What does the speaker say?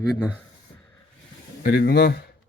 Видно, рідина.